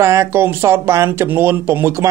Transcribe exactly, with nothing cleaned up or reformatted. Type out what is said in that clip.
រាគោមសោតបានចំនួនប្រាំមួយក្បាល។